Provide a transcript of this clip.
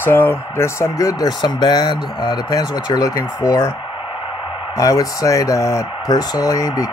So there's some good, there's some bad. Depends what you're looking for. I would say that personally,